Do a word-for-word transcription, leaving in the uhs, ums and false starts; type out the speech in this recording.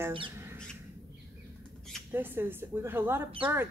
This is, we've got a lot of birds.